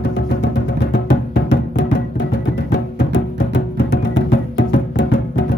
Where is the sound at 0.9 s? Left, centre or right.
Left.